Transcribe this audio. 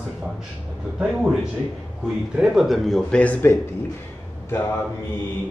Function. Dakle, taj uređaj koji treba da mi obezbedi da mi